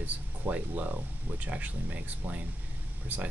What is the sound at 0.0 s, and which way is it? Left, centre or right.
Speech, right.